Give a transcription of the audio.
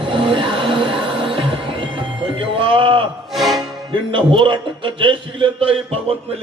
ತಂಗ್ಯವ್ವ, ನಿನ್ನ ಹೋರಾಟಕ್ಕೆ ಜಯ ಸಿಗಲಿ ಅಂತ ಈ ಭಗವಂತನಲ್ಲಿ.